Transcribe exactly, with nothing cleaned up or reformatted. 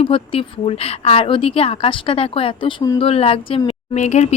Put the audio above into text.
ভর্তি ফুল। আর ওদিকে আকাশটা দেখো এত সুন্দর লাগছে, মেঘের।